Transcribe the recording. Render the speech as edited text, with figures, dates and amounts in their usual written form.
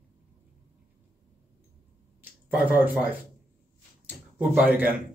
5 out of 5. Would buy again.